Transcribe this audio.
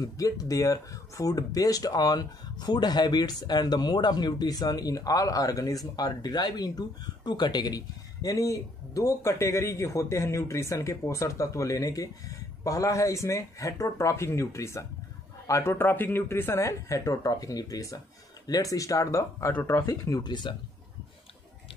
Get their food based on food habits and the mode of nutrition in all organism are derived into two category. यानी दो category के होते हैं nutrition के, पोषक तत्व लेने के। पहला है इसमें heterotrophic nutrition, autotrophic nutrition and heterotrophic nutrition. Let's start the autotrophic nutrition.